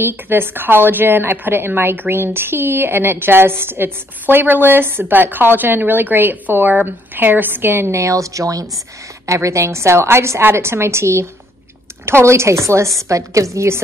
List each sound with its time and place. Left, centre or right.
0.0 s speech: right
7.9 s speech: right